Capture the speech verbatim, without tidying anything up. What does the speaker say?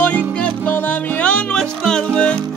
Y que todavía no es tarde.